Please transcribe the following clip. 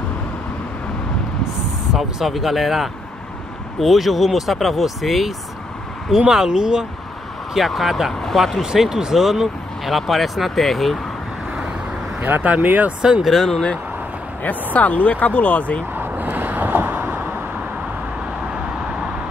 Salve, salve, galera! Hoje eu vou mostrar pra vocês uma lua que a cada 400 anos ela aparece na Terra, hein? Ela tá meio sangrando, né? Essa lua é cabulosa, hein?